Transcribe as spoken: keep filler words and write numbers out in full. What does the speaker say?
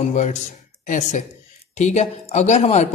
Downwards ऐसे, ठीक है। अगर हमारे।